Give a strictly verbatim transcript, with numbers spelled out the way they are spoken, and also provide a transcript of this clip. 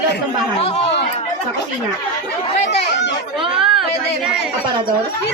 Loob ng bahay. Oo. Sa kusina. Pwede. Oo, pwede. Aparador.